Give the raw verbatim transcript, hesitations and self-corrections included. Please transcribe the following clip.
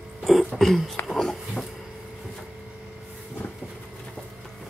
В сторону.